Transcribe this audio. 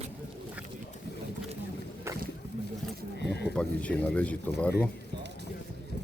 No, chłopaki dzisiaj nawieźli towaru.